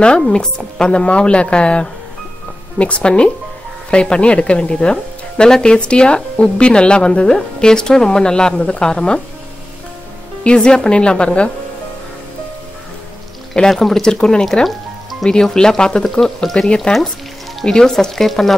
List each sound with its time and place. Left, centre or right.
0.3 s a woman's voice: centre
10.4 s a woman's voice: centre
13.7 s a woman's voice: centre